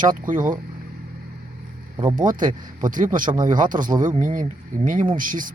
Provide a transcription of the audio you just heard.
Початку його роботи потрібно, щоб навігатор зловив мінімум 6.